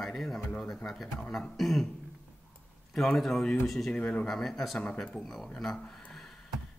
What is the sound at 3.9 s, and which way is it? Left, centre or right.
Speech, left.